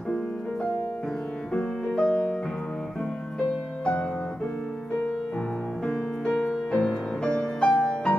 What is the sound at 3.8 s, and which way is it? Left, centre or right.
Music, centre.